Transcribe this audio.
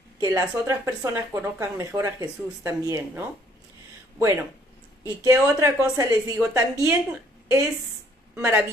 Que las otras personas conozcan mejor a Jesús también, ¿no? Bueno, ¿y qué otra cosa les digo? También es maravilloso.